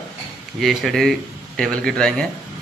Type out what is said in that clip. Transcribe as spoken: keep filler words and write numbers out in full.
ये study table की drawing है।